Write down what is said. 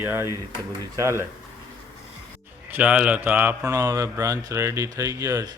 આવી રીતે બધું ચાલે. ચાલો, તો આપણો હવે બ્રંચ રેડી થઈ ગયો છે.